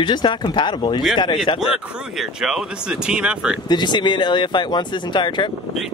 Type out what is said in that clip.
You're just not compatible. You just got to accept it. We're a crew here, Joe. This is a team effort. Did you see me and Ilya fight once this entire trip?